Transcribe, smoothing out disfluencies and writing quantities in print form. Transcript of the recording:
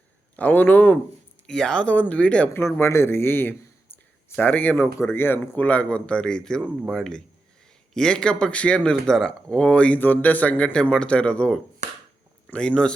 ಅವನು ಯಾವುದೋ ಒಂದು ವೀಡಿಯೋ ಅಪ್ಲೋಡ್ ಮಾಡಿರಿ, ಸಾರಿಗೆ ನೌಕರಿಗೆ ಅನುಕೂಲ ಆಗುವಂಥ ರೀತಿ ಒಂದು ಮಾಡಲಿ. ಏಕಪಕ್ಷೀಯ ನಿರ್ಧಾರ, ಓ ಇದೊಂದೇ ಸಂಘಟನೆ ಮಾಡ್ತಾ ಇರೋದು, ಇನ್ನೂ.